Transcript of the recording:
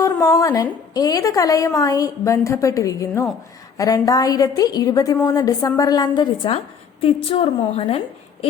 മോഹനൻ ഏത് കലയുമായി ബന്ധപ്പെട്ടിരിക്കുന്നു? 2023 ഡിസംബറിൽ അന്തരിച്ച തിച്ചൂർ മോഹനൻ.